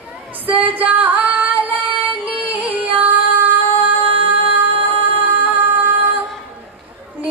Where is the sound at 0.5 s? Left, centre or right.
Right.